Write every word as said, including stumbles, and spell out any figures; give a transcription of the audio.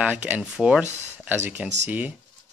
Back and forth, as you can see.